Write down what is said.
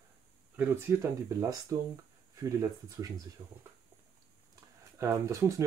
Reduziert dann die Belastung für die letzte Zwischensicherung. Das funktioniert.